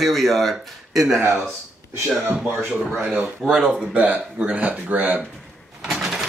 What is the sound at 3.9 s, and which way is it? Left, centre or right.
Speech, right.